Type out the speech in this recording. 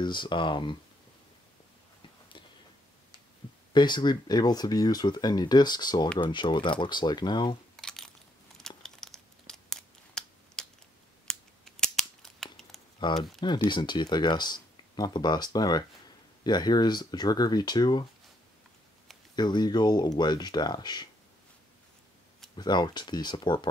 Is basically able to be used with any disc, so I'll go ahead and show what that looks like now. Yeah, decent teeth, I guess. Not the best, but anyway. Yeah, here is Driger V2 Illegal Wedge Dash without the support part.